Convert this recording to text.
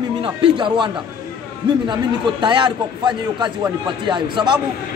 Mimi napiga Rwanda. Mimi na mimi niko tayari kwa kufanya hiyo kazi wanipatie hayo, sababu.